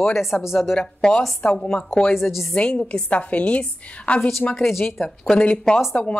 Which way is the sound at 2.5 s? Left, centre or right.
Left.